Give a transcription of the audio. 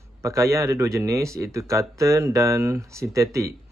Pakaian ada dua jenis, iaitu cotton dan sintetik.